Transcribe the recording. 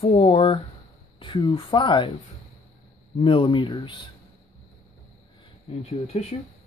4 to 5 millimeters into the tissue.